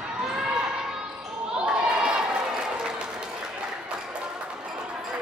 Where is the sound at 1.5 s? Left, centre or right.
Centre.